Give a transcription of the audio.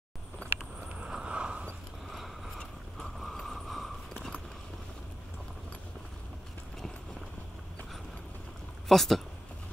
Faster.